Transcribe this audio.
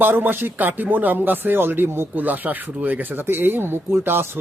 12 মাসি কাটিমন আম গাছে অলরেডি মুকুল আসা শুরু হয়ে গেছে, যাতে এই মুকুলটা